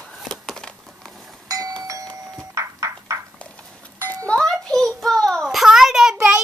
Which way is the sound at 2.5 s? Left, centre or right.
Right.